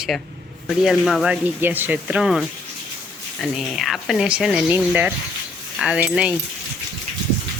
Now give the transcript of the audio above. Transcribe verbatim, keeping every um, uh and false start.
છે. ઘડિયાળમાં વાગી ગયા છે ત્રણ અને આપને છે ને નીંદર આવે નહીં.